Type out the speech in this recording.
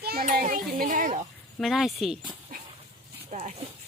แมลงก็กินไม่ได้เหรอ ไม่ได้สิ ตาย